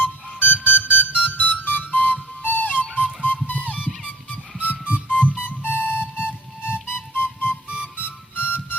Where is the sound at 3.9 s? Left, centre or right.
Centre.